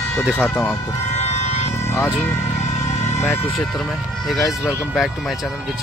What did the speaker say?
तो दिखाता हूँ आपको। आज हूँ मैं कुरुक्षेत्र में। Hey guys, welcome back to my channel.